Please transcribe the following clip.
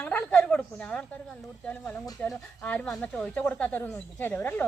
ഞങ്ങളുടെ ആൾക്കാർ കൊടുക്കും. ഞങ്ങളുടെ ആൾക്കാർ കള്ളു കുടിച്ചാലും വെള്ളം കുടിച്ചാലും ആരും വന്ന ചോദിച്ചാൽ കൊടുക്കാത്തവരൊന്നുമില്ല. ചിലവരല്ലോ.